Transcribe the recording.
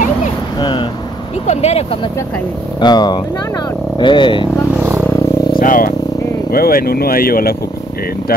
Ile iko mbele kama chaka hivi. Oh. Unaona? Eh. Sawa. Wewe nunua hiyo alafu.